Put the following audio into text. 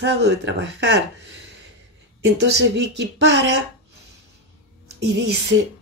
De trabajar. Entonces Vicky para y dice: